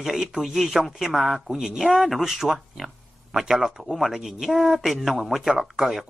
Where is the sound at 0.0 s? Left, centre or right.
Centre.